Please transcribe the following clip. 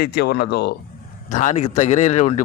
ఏదైతే ఉన్నదో దానికి తగినటువంటి.